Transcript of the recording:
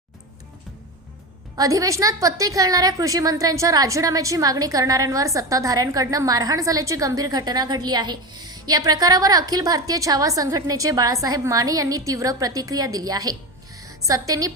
अधिवेशनात पत्ते खेळणाऱ्या कृषी मंत्र्यांच्या राजीनाम्याची मागणी करणाऱ्यांवर सत्ताधाऱ्यांकडून मारहाण झाल्याची गंभीर घटना घडली आहे. या प्रकारावर अखिल भारतीय छावा संघटनेचे बाळासाहेब माने यांनी तीव्र प्रतिक्रिया दिली आहे. सत्तेंनी.